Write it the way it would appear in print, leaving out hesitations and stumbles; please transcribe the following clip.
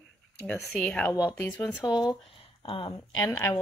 You'll see how well these ones hold. And I will